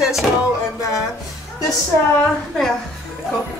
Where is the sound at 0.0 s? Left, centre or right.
Centre.